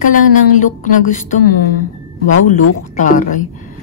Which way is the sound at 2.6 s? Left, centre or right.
Left.